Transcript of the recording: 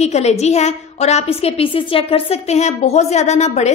की कलेजी है और आप इसके पीसेस चेक कर सकते हैं, बहुत ज्यादा ना बड़े।